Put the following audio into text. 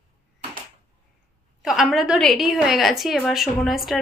তো আমরা তো রেডি হয়ে গেছি, এবার শোভনা স্টার।